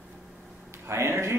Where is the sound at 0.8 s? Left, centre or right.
Right.